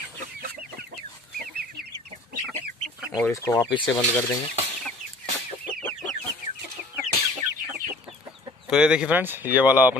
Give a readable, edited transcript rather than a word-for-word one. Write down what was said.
और इसको वापस से बंद कर देंगे। तो ये देखिए फ्रेंड्स, ये वाला अपना।